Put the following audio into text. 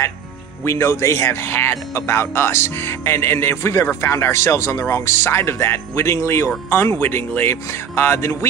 We know they have had about us. And if we've ever found ourselves on the wrong side of that, wittingly or unwittingly, then we